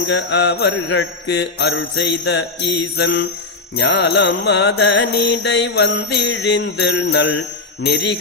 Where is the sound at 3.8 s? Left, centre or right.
Left.